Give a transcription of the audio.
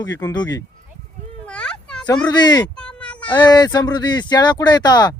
दोघी कोण दोघी. समृद्धी, अय समृद्धी, शेळ्या कुठे येता?